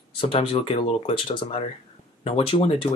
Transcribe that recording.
Sometimes you'll get a little glitch, it doesn't matter. Now what you want to do